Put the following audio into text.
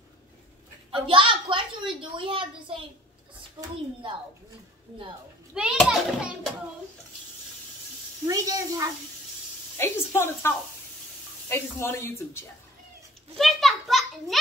If y'all questioning, do we have the same spoon? No. No. We got the same spoon. We just have. They just want to talk. They just want a YouTube channel. Press that button.